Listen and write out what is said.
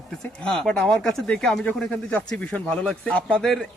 হ্যাঁ। বাট আমার কাছে দেখে আমি যখন এখান থেকে যাচ্ছি ভীষণ ভালো লাগছে। আপনাদের।